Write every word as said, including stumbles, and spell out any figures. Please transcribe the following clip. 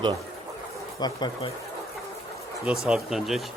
Da. Bak bak bak. Bu da sabitlenecek.